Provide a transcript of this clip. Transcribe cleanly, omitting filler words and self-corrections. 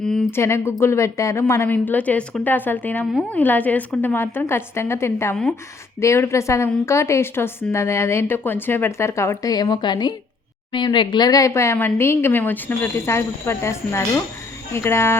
శనగగుగ్గులు పెట్టారు. మనం ఇంట్లో చేసుకుంటే అసలు తినము, ఇలా చేసుకుంటే మాత్రం ఖచ్చితంగా తింటాము. దేవుడి ప్రసాదం ఇంకా టేస్ట్ వస్తుంది. అదేంటో కొంచెమే పెడతారు కాబట్టి ఏమో కానీ మేము రెగ్యులర్గా అయిపోయామండి. ఇంక మేము వచ్చిన ప్రతిసారి గుర్తుపట్టేస్తున్నారు. ఇక్కడ.